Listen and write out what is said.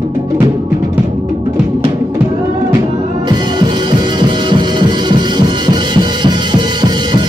(no speech)